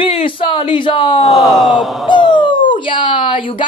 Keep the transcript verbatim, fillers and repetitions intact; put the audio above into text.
Lisa Lisa. Woo! Yeah, you guys.